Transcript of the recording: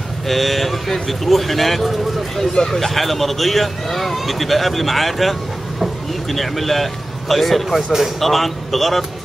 بتروح هناك كحاله مرضية، بتبقى قبل ميعادها، ممكن يعمل لها قيصري. قيصري. طبعا بغرض.